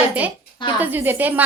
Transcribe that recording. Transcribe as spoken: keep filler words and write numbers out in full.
देते, तिथंच येऊ देते.